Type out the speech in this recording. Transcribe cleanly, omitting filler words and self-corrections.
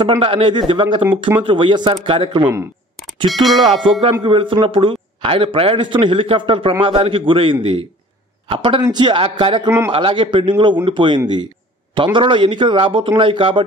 రచ్చబండ అనేది దివంగత ముఖ్యమంత్రి వైఎస్ఆర్ కార్యక్రమం. చిత్తూరులో ఆ ప్రోగ్రాంకి వెళుతున్నప్పుడు ఆయన ప్రయాణిస్తున్న హెలికాప్టర్ ప్రమాదానికి గురైంది. అప్పటి నుంచి ఆ కార్యక్రమం అలాగే పెండింగ్లో ఉండిపోయింది. తొందరలో ఎన్నికలు రాబోతున్నాయి కాబట్టి.